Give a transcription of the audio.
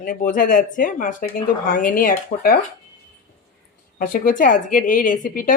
মানে বোঝা যাচ্ছে মাছটা কিন্তু ভাঙেনি এক ফোঁটা। আশা করছি আজকের এই রেসিপিটা।